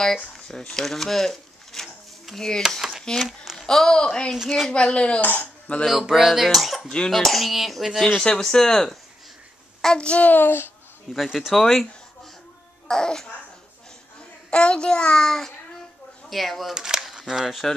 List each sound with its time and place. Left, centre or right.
0.0 s a child's voice: centre
5.2 s speech: left
5.9 s speech: centre
8.2 s speech: centre
9.9 s a child's voice: left
10.2 s a child's voice: left
11.1 s speech: centre
11.5 s speech: centre
14.5 s a child's voice: left
15.2 s speech: centre
16.7 s a sound: centre
17.3 s speech: centre